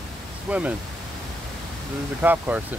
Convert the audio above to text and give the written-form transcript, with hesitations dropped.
Swimming. There's a cop car sitting.